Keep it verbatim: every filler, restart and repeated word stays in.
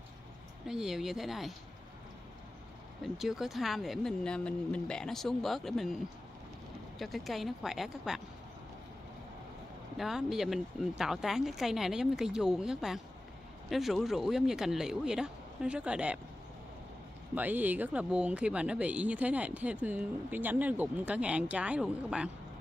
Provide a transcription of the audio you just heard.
Nó nhiều như thế này. Mình chưa có tham để mình mình mình bẻ nó xuống bớt để mình cho cái cây nó khỏe các bạn. Đó, bây giờ mình, mình tạo tán cái cây này nó giống như cây dù các bạn. Nó rủ rủ giống như cành liễu vậy đó, nó rất là đẹp. Bởi vì rất là buồn khi mà nó bị như thế này, cái nhánh nó rụng cả ngàn trái luôn các bạn.